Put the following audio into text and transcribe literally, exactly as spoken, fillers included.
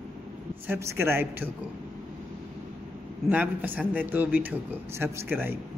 Subscribe ठोको, ना भी पसंद है तो भी ठोको सब्सक्राइब।